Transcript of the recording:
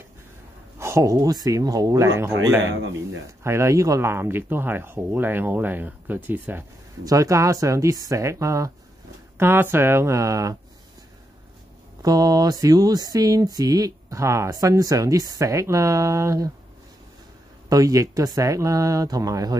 好閃，好靚，好靚。個面就係啦，呢個藍亦都係好靚好靚啊個折石，再加上啲石啦，加上啊個小仙子嚇身上啲石啦，對翼嘅石啦，同埋佢。